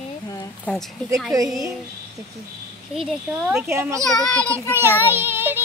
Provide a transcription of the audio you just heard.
हाँ। देखो ये देखिए, हम आप लोगों को खुखरी दिखा रहे हैं।